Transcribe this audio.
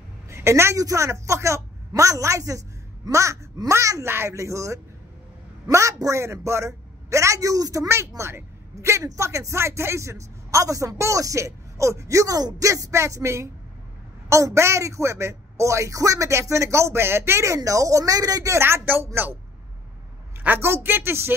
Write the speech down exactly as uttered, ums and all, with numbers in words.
And now you trying to fuck up my license, my, my livelihood, my bread and butter that I use to make money. Getting fucking citations off of some bullshit. Oh, you gonna dispatch me on bad equipment or equipment that's finna go bad. They didn't know, or maybe they did. I don't know. I go get this shit.